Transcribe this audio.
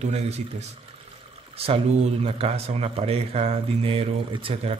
Tú necesites. Salud, una casa, una pareja, dinero, etcétera.